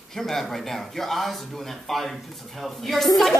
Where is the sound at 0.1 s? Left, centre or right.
Centre.